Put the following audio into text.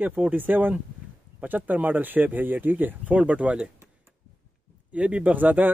47 75 model shape है ये, ठीक है, फोल्ड बट वाले। ये भी बगजादा।